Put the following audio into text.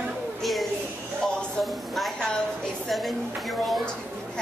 Is awesome. I have a 7-year-old who